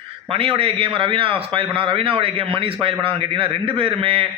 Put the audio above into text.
மணியோடைய கேமை ரவீனா ஸ்பாயில் பண்ணா, ரவீனாவுடைய கேம் மணி ஸ்பாயில் பண்ணாங்கன்னு கேட்டிங்கன்னா ரெண்டு பேருமே.